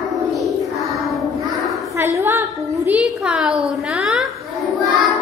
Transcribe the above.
हलवा पूरी खाओ ना।